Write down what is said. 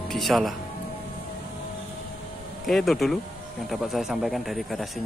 Bisa lah. Oke, itu dulu yang dapat saya sampaikan dari garasi.